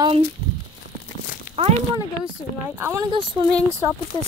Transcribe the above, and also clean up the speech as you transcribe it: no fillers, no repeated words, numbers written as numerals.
I want to go soon. Like, I want to go swimming, stop at the